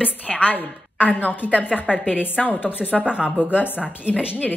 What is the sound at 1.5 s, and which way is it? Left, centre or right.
Speech, right.